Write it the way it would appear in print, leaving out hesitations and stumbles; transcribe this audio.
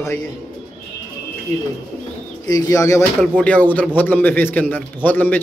भाई ये एक ही आ गया भाई कलपोटिया कबूतर, बहुत लंबे फेस के अंदर, बहुत लंबे।